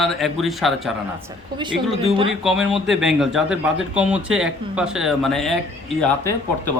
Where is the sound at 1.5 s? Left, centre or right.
Centre.